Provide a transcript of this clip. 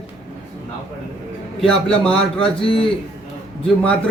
की आपल्या महाराष्ट्राची जी मातृ.